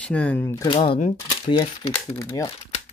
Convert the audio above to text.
치는 그런 VSPX군요.